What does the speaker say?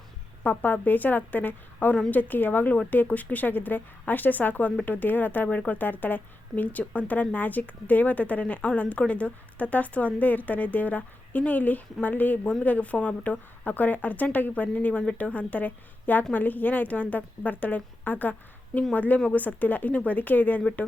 ಪಾಪ ಬೇಜಾರಾಗ್ತಾನೆ, ಅವ್ರು ನಮ್ಮ ಜೊತೆಗೆ ಯಾವಾಗಲೂ ಒಟ್ಟಿಗೆ ಖುಷಿ ಖುಷಿಯಾಗಿದ್ದರೆ ಅಷ್ಟೇ ಸಾಕು ಅಂದ್ಬಿಟ್ಟು ದೇವ್ರ ಹತ್ರ ಬೇಡ್ಕೊಳ್ತಾ ಇರ್ತಾಳೆ. ಮಿಂಚು ಒಂಥರ ಮ್ಯಾಜಿಕ್ ದೇವತೆ ಥರನೇ ಅವಳು ಅಂದ್ಕೊಂಡಿದ್ದು ತಥಾಸ್ತು ಅಂದೇ ಇರ್ತಾನೆ ದೇವರ. ಇನ್ನು ಇಲ್ಲಿ ಮಲ್ಲಿ ಭೂಮಿಕಾಗೆ ಫೋನ್ ಮಾಡಿಬಿಟ್ಟು, ಅಕ್ಕೋರೆ ಅರ್ಜೆಂಟಾಗಿ ಬನ್ನಿ ನೀವು ಅಂದ್ಬಿಟ್ಟು ಅಂತಾರೆ. ಯಾಕೆ ಮಲ್ಲಿ ಏನಾಯಿತು ಅಂತ ಬರ್ತಾಳೆ. ಅಕ್ಕ ನಿಮ್ಮ ಮೊದಲೇ ಮಗು ಸತ್ತಿಲ್ಲ, ಇನ್ನೂ ಬದುಕೇ ಇದೆ ಅಂದ್ಬಿಟ್ಟು.